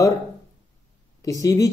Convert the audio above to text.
किसी भी।